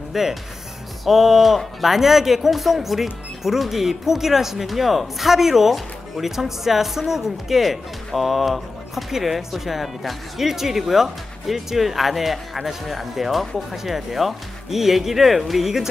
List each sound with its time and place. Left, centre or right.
0.1 s speech: centre